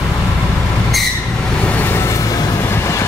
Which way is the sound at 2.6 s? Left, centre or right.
Left.